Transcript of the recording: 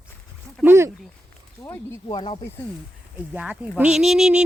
มันก็ได้อยู่ดิโอ้ยดีกว่าเราไปซื้อไอ้ยาที่ว่า นี่นี่นี่นี่